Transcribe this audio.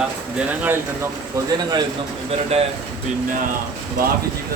ജനങ്ങളിൽ നിന്നും പൊതുജനങ്ങളിൽ നിന്നും ഇവരുടെ പിന്നെ ഭാവി ജീവിത.